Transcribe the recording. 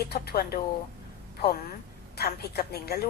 ทบทวนดู ผมทำผิดกับหนิงและ